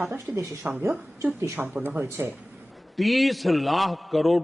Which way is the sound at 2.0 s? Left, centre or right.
Right.